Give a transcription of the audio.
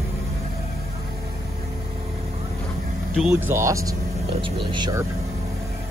Dual exhaust, that's really sharp.